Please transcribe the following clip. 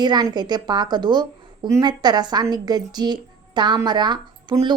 శరీరానికైతే పాకదు. ఉమ్మెత్త రసాన్ని గజ్జి, తామర, పుండ్లు.